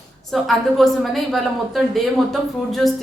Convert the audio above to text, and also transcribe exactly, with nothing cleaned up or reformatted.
So అందుకోసమనే ఇవాళ మొత్తం డే మొత్తం ఫ్రూట్ జ్యూస్.